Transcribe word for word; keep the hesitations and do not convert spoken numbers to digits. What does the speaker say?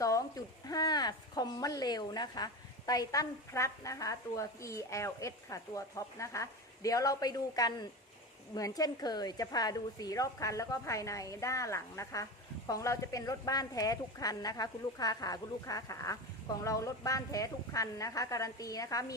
สองจุดห้า Common Rail นะคะไททันพลัสนะคะ ตัว GLS ค่ะ ตัวท็อปนะคะ เดี๋ยวเราไปดูกัน เหมือนเช่นเคย จะพาดูสีรอบคันแล้วก็ภายในด้านหลังนะคะ ของเราจะเป็นรถบ้านแท้ทุกคันนะคะ คุณลูกค้าขาคุณลูกค้าขาของเรารถบ้านแท้ทุกคันนะคะ การันตีนะคะมี